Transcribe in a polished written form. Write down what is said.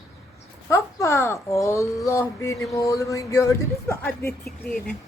Hoppa! Allah benim oğlumun gördünüz mü atletikliğini?